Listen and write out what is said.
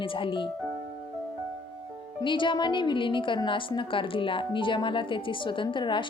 झाली. निजामाने विलिनीकरणास नकार दिला. निजामाला त्याचे स्वतंत्र राष्ट्र.